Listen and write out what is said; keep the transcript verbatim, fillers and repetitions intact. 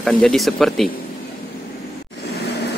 Akan jadi seperti.